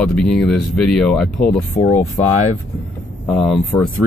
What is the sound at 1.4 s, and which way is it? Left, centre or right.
Speech, left.